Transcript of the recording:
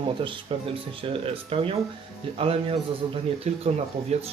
Też w pewnym sensie spełniał, ale miał za zadanie tylko na powietrze.